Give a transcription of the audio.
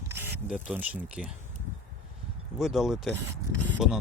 Де тоншенькі видалити, бо на